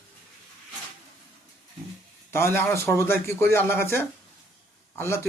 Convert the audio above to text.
তাহলে আমরা সর্বদা কী করি আল্লাহর কাছে? আল্লাহ।